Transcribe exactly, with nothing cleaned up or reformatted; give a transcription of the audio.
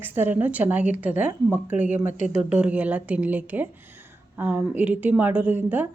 ಥರನೂ ಚೆನ್ನಾಗಿರ್ತದೆ ಮಕ್ಕಳಿಗೆ ಮತ್ತು ದೊಡ್ಡೋರಿಗೆಲ್ಲ ತಿನ್ನಲಿಕ್ಕೆ. ಈ ರೀತಿ ಮಾಡೋದ್ರಿಂದ.